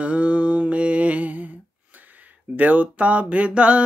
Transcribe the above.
में। देवता भी।